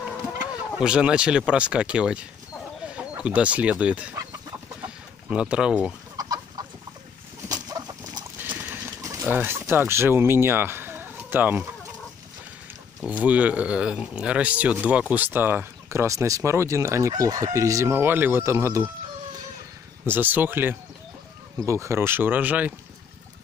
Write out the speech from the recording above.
Уже начали проскакивать куда следует, на траву. Также у меня там растет два куста красной смородины. Они плохо перезимовали в этом году, засохли. Был хороший урожай.